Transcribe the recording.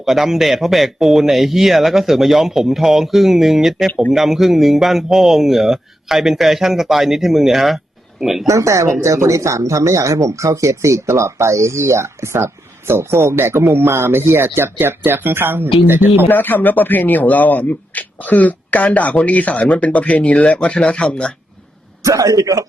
กระดำแดดเพราะแบกปูนไอ้เหี้ยแล้วก็เสือกมาย้อมผมทองครึ่งนึงยึดแม่ผมดำครึ่งนึงบ้านพ่อมึงเหรอใครเป็นแฟชั่นสไตล์นี้ให้มึงเนี่ยฮะ เหมือน ตั้งแต่ผมเจอคนอีสานทำให้อยากให้ผมเข้า KFC อีกตลอดไปไอ้เฮียไอ้สัตว์โสโครกแดกก็มุมมาไม่เฮียจับจับจับข้างๆหู จริงพี่ วัฒนธรรมและประเพณีของเราอ่ะคือการด่าคนอีสานมันเป็นประเพณีและวัฒนธรรมนะ ใช่ครับ